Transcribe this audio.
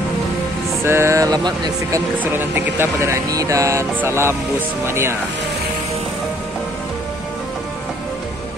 Selamat menyaksikan keseruan kita pada hari ini dan salam Busmania.